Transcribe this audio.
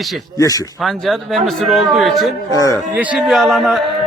Yeşil. Yeşil. Pancar ve mısır olduğu için Evet. yeşil bir alana.